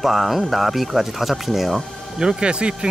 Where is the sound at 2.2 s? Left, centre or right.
Right.